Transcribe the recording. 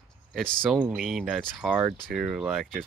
It's so lean that it's hard to like just